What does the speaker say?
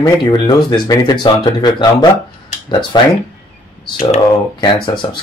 You will lose these benefits on 25th November. That's fine. So cancel subscription.